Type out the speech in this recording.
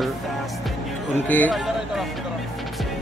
उनके।